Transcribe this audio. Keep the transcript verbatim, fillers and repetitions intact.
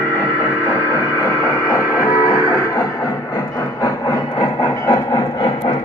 (no speech)